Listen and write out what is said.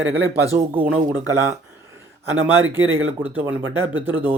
பசுவுக்கு உணவு கொடுக்கலாம். அந்த மாதிரி கீரைகளை கொடுத்து வழிபட்டால்.